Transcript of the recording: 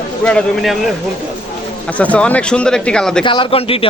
পুরাটা জমিনে আপনার ফুল কাজ। আচ্ছা আচ্ছা, অনেক সুন্দর একটি colour, colour quantity.